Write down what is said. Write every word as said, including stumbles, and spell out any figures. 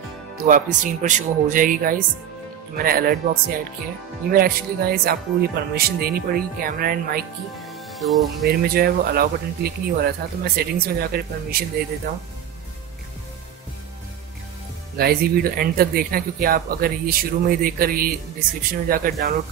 तो आपकी स्क्रीन पर शो हो जाएगी गाइस। तो मैंने अलर्ट बॉक्स ही ऐड किया है। ये मेरा एक्चुअली गाइस आपको ये परमिशन देनी पड़ेगी camera and mic की, तो मेरे में जो है वो allow button click नहीं हो रहा था, तो मैं सेटिंग्स में जाकर परमिशन दे देता हूँ। गाइस ये वीडियो एंड तक देखना, क्योंकि आप अगर ये शुरू में ही देखकर ये डिस्क्रिप्शन में जाकर डाउनलोड।